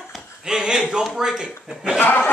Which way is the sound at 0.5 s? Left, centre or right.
Centre.